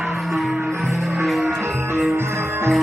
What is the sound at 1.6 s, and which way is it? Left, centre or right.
Music, right.